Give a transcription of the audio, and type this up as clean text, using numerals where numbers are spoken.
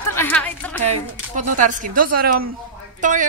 Hej, pod notárskym dozorom. To je